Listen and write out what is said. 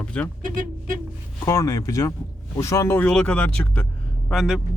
Yapacağım. Korna yapacağım. O şu anda o yola kadar çıktı. Ben de